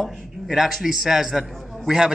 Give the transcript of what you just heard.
It actually says that we have a